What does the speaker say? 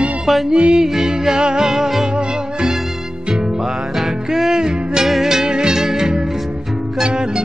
Compañía para que des calor.